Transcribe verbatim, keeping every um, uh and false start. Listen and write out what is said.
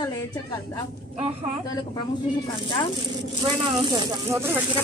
Le echa candado. Ajá. Entonces le compramos un candado. Bueno, don César, nosotros aquí.